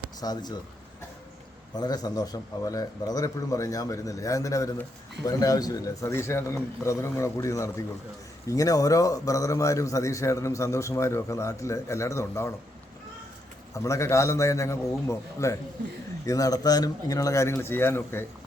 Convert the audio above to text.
സാധിച്ചത് വളരെ സന്തോഷം. അതുപോലെ ബ്രദർ എപ്പോഴും പറയും ഞാൻ വരുന്നില്ല, ഞാൻ എന്തിനാ വരുന്നത്, വരേണ്ട ആവശ്യമില്ല, സതീഷ് ചേട്ടനും ബ്രദറും കൂടെ കൂടി ഇത് നടത്തിക്കോളും. ഇങ്ങനെ ഓരോ ബ്രദർമാരും സതീഷ് ചേട്ടനും സന്തോഷന്മാരും ഒക്കെ നാട്ടിൽ എല്ലായിടത്തും ഉണ്ടാവണം. നമ്മളൊക്കെ കാലം തികഞ്ഞ് ഞങ്ങൾ പോകുമ്പോൾ അല്ലേ, ഇത് നടത്താനും ഇങ്ങനെയുള്ള കാര്യങ്ങൾ ചെയ്യാനൊക്കെ.